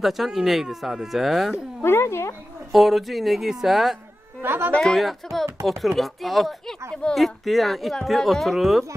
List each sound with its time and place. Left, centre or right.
0.0 s a woman's voice: centre
1.8 s speech: left
2.7 s a woman's voice: centre
4.4 s speech: right
4.7 s a woman's voice: centre